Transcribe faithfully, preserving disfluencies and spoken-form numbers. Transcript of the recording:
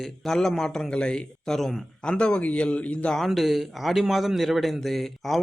நல்ல மாற்றங்களை தரும். அந்த வகையில் இந்த ஆண்டு ஆடி மாதம் நிறைவடைந்து.